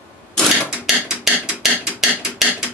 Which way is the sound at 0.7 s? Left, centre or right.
Centre.